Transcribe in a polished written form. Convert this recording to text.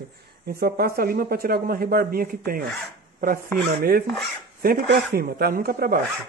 A gente só passa a lima pra tirar alguma rebarbinha que tem, ó. Pra cima mesmo. Sempre pra cima, tá? Nunca pra baixo.